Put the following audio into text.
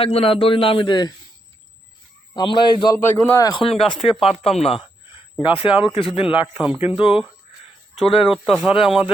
লাগবে না, দড়ি নামি দে। আমরা এই জলপাইগুলো এখন গাছ থেকে পারতাম না, গাছে আরও কিছুদিন রাখতাম, কিন্তু চোরের অত্যাচারে আমাদের।